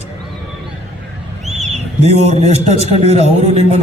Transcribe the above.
ನೀವು ಅವ್ರನ್ನ ಎಷ್ಟು ಹಚ್ಕೊಂಡಿದ್ರೆ ಅವರು ನಿಮ್ಮನ್ನು.